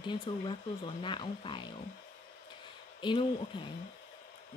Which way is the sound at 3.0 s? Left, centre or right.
Centre.